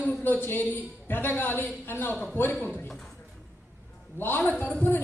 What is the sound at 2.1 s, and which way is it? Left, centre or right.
Speech, left.